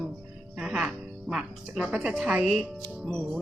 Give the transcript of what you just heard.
นะคะหมักเราก็จะใช้หมู